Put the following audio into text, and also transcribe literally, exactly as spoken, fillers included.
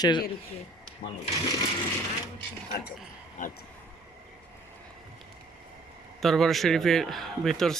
মানুষ। আচ্ছা আচ্ছা। দরবার শরীফের ভেতর।